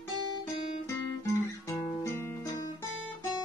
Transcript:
(no speech)